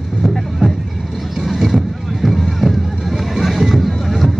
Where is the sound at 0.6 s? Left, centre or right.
Right.